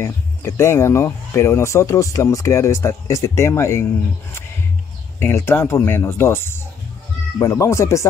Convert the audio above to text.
Que tengan, ¿no? Pero nosotros hemos creado este tema en el transpose -2. Bueno, vamos a empezar.